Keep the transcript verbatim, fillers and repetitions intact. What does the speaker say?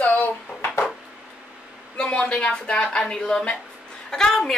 So, the one thing I forgot, I need a little I got a mirror.